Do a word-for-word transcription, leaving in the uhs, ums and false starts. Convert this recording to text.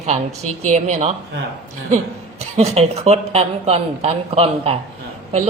ขันซีเกมเนี่ยเนาะ ครับ ใครโคตรทันก่อนทันก่อนแต่ ครับ ไป